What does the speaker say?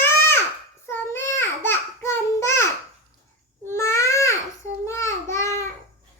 Sona da kanda. Ma sona da.